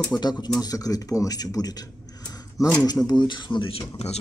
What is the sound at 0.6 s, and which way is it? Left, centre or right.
Speech, left.